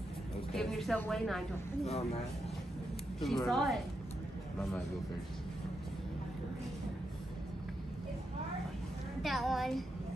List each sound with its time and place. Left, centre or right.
0.5 s a sound: centre
1.9 s speech: left
3.2 s a woman's voice: centre
9.2 s a woman's voice: centre